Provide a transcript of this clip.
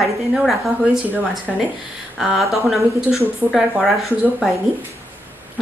বাড়িতে এনেও রাখা হয়েছিল মাঝখানে, তখন আমি কিছু শ্যুট ফুট আর করার সুযোগ পাইনি।